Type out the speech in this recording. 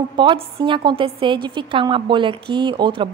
Pode sim acontecer de ficar uma bolha aqui, outra